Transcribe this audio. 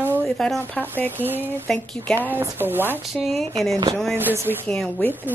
If I don't pop back in, thank you guys for watching and enjoying this weekend with me.